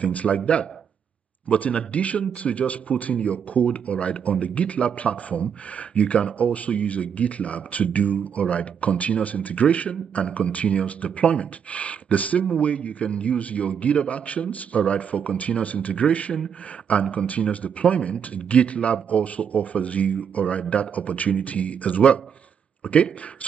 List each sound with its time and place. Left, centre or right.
0.0 s speech: left
1.5 s speech: left